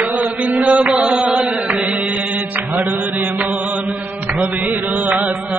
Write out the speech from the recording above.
গোবিন্দ বল রে, ছাড় রে মন ভবের আশা।